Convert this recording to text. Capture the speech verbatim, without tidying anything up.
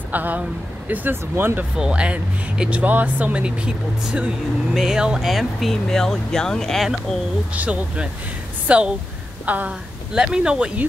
Um, it's just wonderful, and it draws so many people to you, male and female, young and old, children. So uh, let me know what you